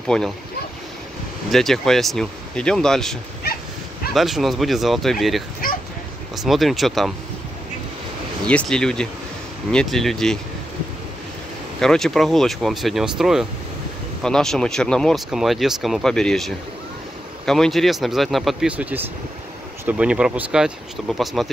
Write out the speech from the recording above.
Понял. Для тех поясню. Идем дальше. Дальше у нас будет Золотой берег. Посмотрим, что там. Есть ли люди, нет ли людей. Короче, прогулочку вам сегодня устрою по нашему Черноморскому, Одесскому побережью. Кому интересно, обязательно подписывайтесь, чтобы не пропускать, чтобы посмотреть.